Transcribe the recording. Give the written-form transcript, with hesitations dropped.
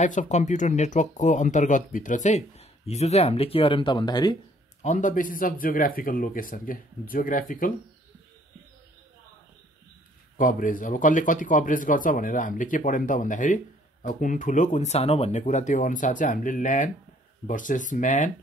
Types of computer नेटवर्कको अन्तर्गतभित्र चाहिँ हिजो चाहिँ हामीले के गर्यौँ त भन्दाखेरि on the basis of geographical location के, जियोग्राफिकल कभरेज। अब कसले कति कभरेज गर्छ भनेर हामीले के पढ्यौँ त भन्दाखेरि कुन ठुलो कुन सानो भन्ने कुरा, त्यो अनुसार चाहिँ हामीले ल्यान भर्सेस म्यान।